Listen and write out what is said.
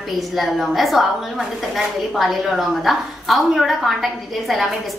பேஜில் உள்ளவங்க. ஸோ அவங்களும் வந்து திருநெல்வேலி பாளையில் உள்ளவங்க தான். அவங்களோட கான்டாக்ட் டீட்டெயில்ஸ் எல்லாமே.